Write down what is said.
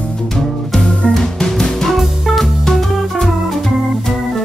(no speech)